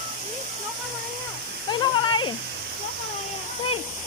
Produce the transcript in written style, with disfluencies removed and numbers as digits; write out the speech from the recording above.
นกอะไรอ่ะ เฮ้ยนกอะไร นกอะไรอ่ะ เฮ้ย